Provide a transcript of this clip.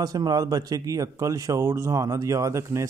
से मुराद बच्चे की अक्ल, शऊर, ज़हानत, याद रखने।